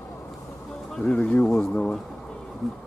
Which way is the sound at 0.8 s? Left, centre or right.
Centre.